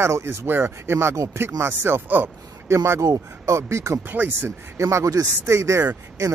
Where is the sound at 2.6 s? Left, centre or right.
Right.